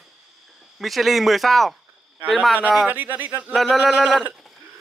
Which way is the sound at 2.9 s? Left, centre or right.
Right.